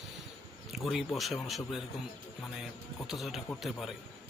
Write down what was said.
গরিব অসহায় মানুষের উপরে এরকম মানে অত্যাচারটা করতে পারে।